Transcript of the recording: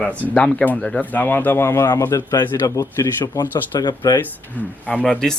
আছে। দাম কেমন এটার? দাম আমাদের প্রাইস এটা 3250 টাকা প্রাইস। আমরা।